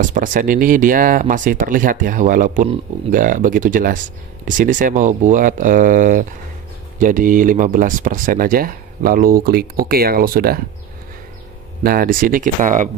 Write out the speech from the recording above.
Persen ini dia masih terlihat ya, walaupun nggak begitu jelas. Di sini saya mau buat jadi 15% aja, lalu klik OK ya kalau sudah. Nah, di sini kita